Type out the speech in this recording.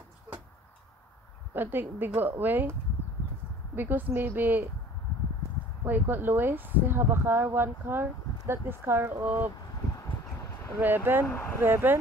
I think they go away because maybe what you call Louis, they have a car, one car. That is car of Reben.